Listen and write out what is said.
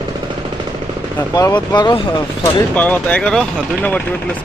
হ্যাঁ, পারাবত 12, সরি পারাবত 11, 2 নম্বর tube place.